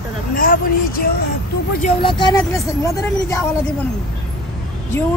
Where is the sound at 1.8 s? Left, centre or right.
Centre.